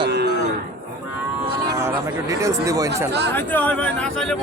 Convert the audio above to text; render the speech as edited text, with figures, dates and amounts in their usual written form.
আর আমরা একটু ডিটেলস দিব ইনশাল্লাহ।